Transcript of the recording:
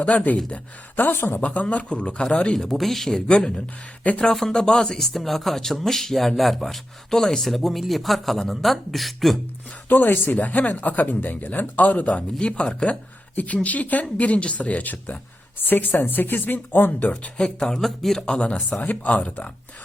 Kadar değildi. Daha sonra Bakanlar Kurulu kararı ile bu Beyşehir Gölü'nün etrafında bazı istimlaka açılmış yerler var. Dolayısıyla bu milli park alanından düştü. Dolayısıyla hemen akabinden gelen Ağrı Dağı Milli Parkı ikinci iken birinci sıraya çıktı. 88.014 hektarlık bir alana sahip Ağrı Dağı.